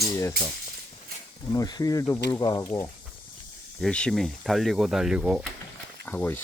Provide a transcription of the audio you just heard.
위해서 오늘 휴일도 불구하고 열심히 달리고 달리고 하고 있습니다.